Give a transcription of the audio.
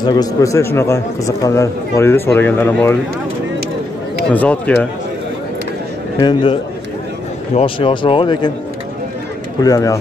Ko'rsatib qo'ysak, shunaqa qiziqqanlar bor edi, so'raganlar ham bor edi. Zotga endi yoshi yoshroq, lekin puli ham yaxshi.